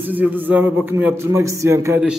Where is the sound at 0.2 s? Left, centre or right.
Centre.